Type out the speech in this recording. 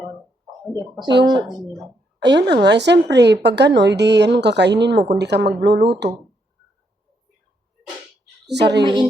Hindi ako kasama sa nila. Ayun na nga, siyempre, pag ano, hindi anong kakainin mo kung di ka magluluto. Sarili. Hindi, May.